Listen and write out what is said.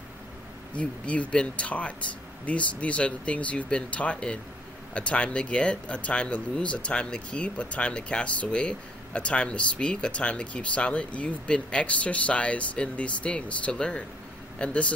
You've been taught. These are the things you've been taught in. A time to get, a time to lose, a time to keep, a time to cast away, a time to speak, a time to keep silent. You've been exercised in these things to learn. And this